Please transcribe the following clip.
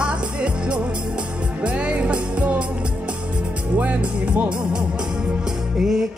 Bem, mas anymore.